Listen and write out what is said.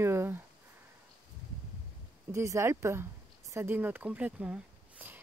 Des Alpes, ça dénote complètement.